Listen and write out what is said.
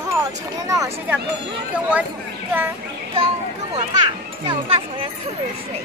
然后成天到晚睡觉，跟我爸，在我爸床上蹭着睡。